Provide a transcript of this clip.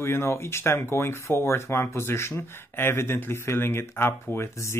You know, each time going forward one position, evidently filling it up with Z.